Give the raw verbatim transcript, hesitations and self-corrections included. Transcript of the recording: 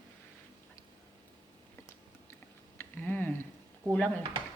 Mm, kulang eh.